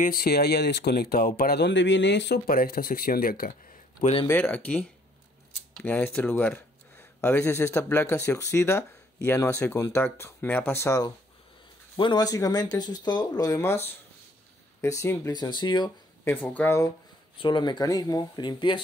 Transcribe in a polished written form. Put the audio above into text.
Que se haya desconectado. ¿Para dónde viene eso? Para esta sección de acá. Pueden ver aquí, a este lugar. A veces esta placa se oxida y ya no hace contacto. Me ha pasado. Bueno, básicamente eso es todo. Lo demás es simple y sencillo, enfocado solo al mecanismo, limpieza.